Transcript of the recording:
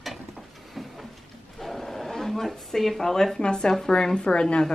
And let's see if I left myself room for another.